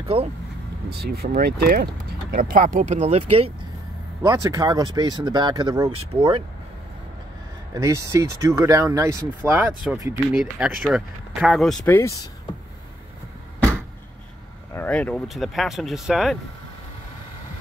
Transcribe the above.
You can see from right there. Gonna pop open the liftgate. Lots of cargo space in the back of the Rogue Sport. And these seats do go down nice and flat, so if you do need extra cargo space. All right, over to the passenger side.